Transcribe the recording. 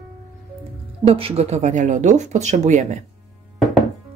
Do przygotowania lodów potrzebujemy.